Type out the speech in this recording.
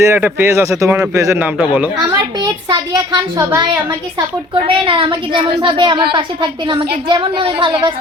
এর একটা পেজ আছে, তোমার পেজের নামটা বলো। আমার পেজ সাদিয়া খান, সবাই আমাকে সাপোর্ট করবেন আর আমাকে যেমন ভাবে আমার পাশে থাকতেন, আমাকে যেমন ভাবে ভালোবাসতেন।